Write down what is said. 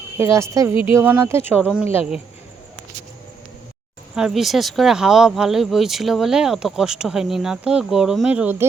এই রাস্তায় ভিডিও বানাতে চরমই লাগে। আর বিশেষ করে হাওয়া ভালোই বইছিল বলে অত কষ্ট হয়নি, না তো গরমে রোদে।